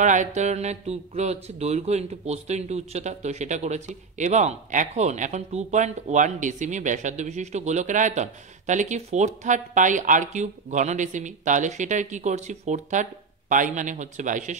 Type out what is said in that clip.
আয়তনের টুকরো হচ্ছে দৈর্ঘ্য ইন্টু প্রস্থ ইন্টু উচ্চতা, তো সেটা করেছি। এবং এখন 2.1 ডেসিমি ব্যাসার্ধ বিশিষ্ট গোলকের আয়তন, তাহলে কি 4/3 পাই আর কিউব ঘন ডেসিমি, তাহলে সেটার কি করছি 4/3 পাই মানে হচ্ছে 22-এর।